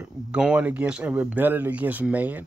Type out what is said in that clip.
Going against and rebelling against man.